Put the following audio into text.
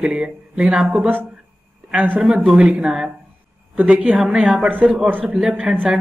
के लिए, लेकिन आपको बस आंसर में दो ही लिखना है। तो देखिए हमने यहाँ पर सिर्फ और सिर्फ left hand side.